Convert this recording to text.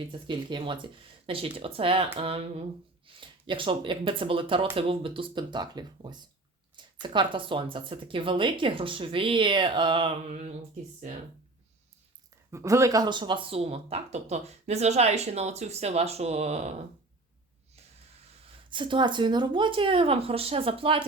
Дивіться, скільки емоцій. Значить, оце, якби це були таро, це був би туз пентаклів. Ось. Це карта сонця. Це такі великі грошові, якісь, велика грошова сума. Так? Тобто, незважаючи на оцю всю вашу ситуацію на роботі, вам гроші заплатять.